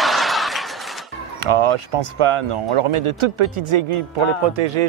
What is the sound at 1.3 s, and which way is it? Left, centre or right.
Speech, right.